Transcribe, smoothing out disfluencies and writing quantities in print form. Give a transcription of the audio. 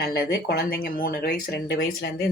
நல்லது. குழந்தைங்க 3 வயசு 2 வயசுலேருந்து.